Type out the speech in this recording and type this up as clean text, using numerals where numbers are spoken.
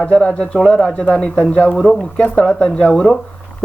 ರಾಜರಾಜ ಚೋಳ, ರಾಜಧಾನಿ ತಂಜಾವೂರು, ಮುಖ್ಯ ಸ್ಥಳ ತಂಜಾವೂರು.